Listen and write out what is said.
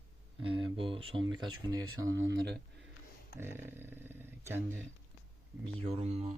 Bu son birkaç günde yaşananları kendi bir yorumumu.